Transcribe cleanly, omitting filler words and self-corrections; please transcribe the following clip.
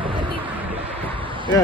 Yeah.